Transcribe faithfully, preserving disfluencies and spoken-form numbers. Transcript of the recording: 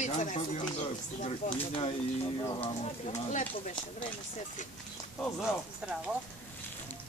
Pa bi onda Grkinja i ovamo Lepo beše vreme, sve fino. O, zdravo. Zdravo.